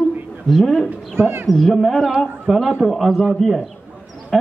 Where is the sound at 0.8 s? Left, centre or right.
Right.